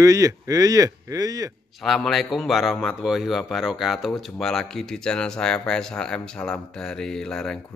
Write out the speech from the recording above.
Iya. Assalamualaikum warahmatullahi wabarakatuh. Jumpa lagi di channel saya Faisal M. Salam dari lereng.